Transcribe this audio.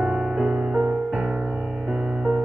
(no speech)